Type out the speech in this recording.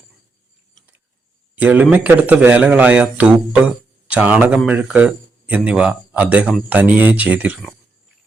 എളിമയ്ക്കടുത്ത വേലകളായ തൂപ്പ്, ചാണകം മെഴുക്ക് എന്നിവ അദ്ദേഹം തനിയെ ചെയ്തിരുന്നു.